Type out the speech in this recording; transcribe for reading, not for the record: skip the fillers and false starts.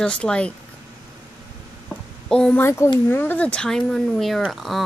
Just like, oh Michael, you remember the time when we were,